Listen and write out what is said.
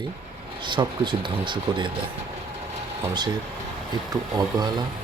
সব কিছু ধ্বংস করিয়ে দেয়। মানুষের একটু অবহেলা।